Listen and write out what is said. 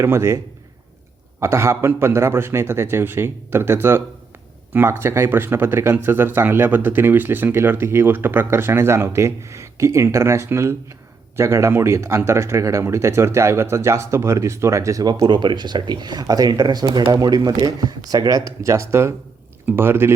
मध्ये आता हा पण 15 प्रश्न येतात त्याच्याविषयी. तर त्याचं मागच्या काही प्रश्नपत्रिकांचं जर चांगल्या पद्धतीने विश्लेषण केल्यावरती ही गोष्ट प्रकर्षाने जाणवते की इंटरनॅशनल ज्या घडामोडी आहेत, आंतरराष्ट्रीय घडामोडी, त्याच्यावरती आयोगाचा जास्त भर दिसतो राज्यसेवा पूर्वपरीक्षेसाठी. आता इंटरनॅशनल घडामोडीमध्ये सगळ्यात जास्त भर दिली.